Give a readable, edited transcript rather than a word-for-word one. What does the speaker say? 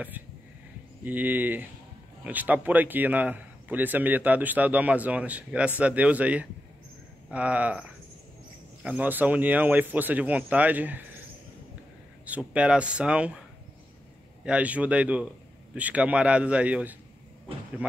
E a gente está por aqui na Polícia Militar do Estado do Amazonas. Graças a Deus aí, a nossa união aí, força de vontade, superação e ajuda aí dos camaradas aí, os